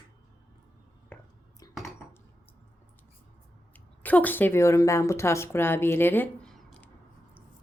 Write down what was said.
Çok seviyorum ben bu tarz kurabiyeleri.